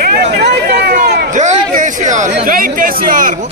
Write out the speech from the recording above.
Jai KCR, Jai KCR.